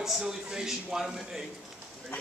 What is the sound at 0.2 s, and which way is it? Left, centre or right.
Speech, centre.